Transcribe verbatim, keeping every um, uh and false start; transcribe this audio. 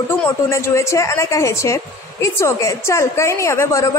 મોટું મોટુને જુએ છે અને કહે છે, "It's okay, ચાલ કંઈ નહીં, હવે બરોબર.